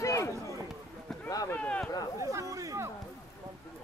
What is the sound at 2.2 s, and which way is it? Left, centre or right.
Chatter, right.